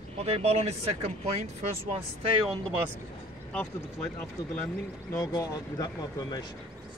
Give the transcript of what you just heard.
Hot air balloon is second point. First one, stay on the basket. After the flight, after the landing, no go out without my permission.